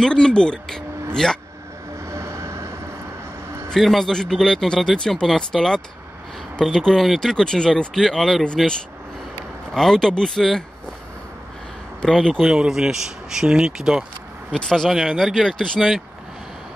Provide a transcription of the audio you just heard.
Nürnberg. Ja. Firma z dosyć długoletnią tradycją, ponad 100 lat. Produkują nie tylko ciężarówki, ale również autobusy. Produkują również silniki do wytwarzania energii elektrycznej.